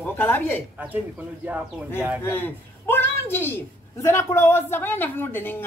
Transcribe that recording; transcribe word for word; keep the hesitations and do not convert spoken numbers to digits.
Okalabye? Ate emikono gyako njaga. Bulungi. Nze nakulowooza naye natunudde ne.